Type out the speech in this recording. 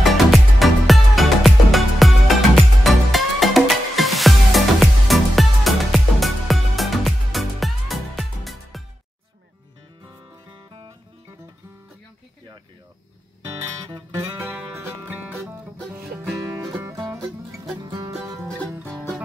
You gonna kick it? Yeah, I kick it off.